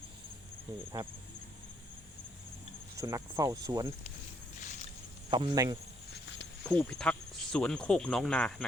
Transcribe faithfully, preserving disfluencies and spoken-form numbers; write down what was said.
นี่ครับ สุนัขเฝ้าสวน ตำแหน่ง ผู้พิทักษ์สวนโคกหนองนานะ